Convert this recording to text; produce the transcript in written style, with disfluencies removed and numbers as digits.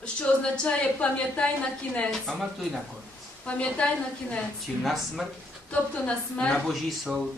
Що означає "пам'ятай на кінець". Pamatuj na konec. Пам'ятай на кінець. Čili na smrt, Тобто на смерть, na boží soud.